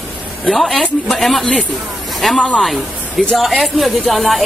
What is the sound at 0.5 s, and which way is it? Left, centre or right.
Speech, centre.